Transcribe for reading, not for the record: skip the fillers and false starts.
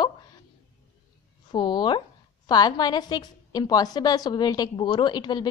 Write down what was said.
4, 5 minus 6 impossible, so we will take borrow. It will